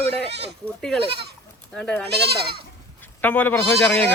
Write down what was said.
ഇവിടെ കുട്ടികള് കണ്ടോ കണ്ടോ കണ്ടോ? ഇഷ്ടം പോലെ പ്രസവിച്ചിറങ്ങിയ.